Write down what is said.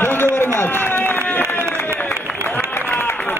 Thank you very much.